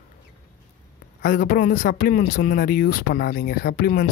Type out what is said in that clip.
அதுக்கப்புறம் வந்து சப்ளிமெண்ட்ஸ் வந்து நிறைய யூஸ் பண்ணாதீங்க. சப்ளிமெண்ட்ஸ்.